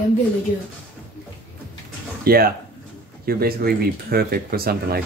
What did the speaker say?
Villager. Yeah, he'll basically be perfect for something like